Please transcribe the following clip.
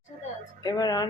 এবার।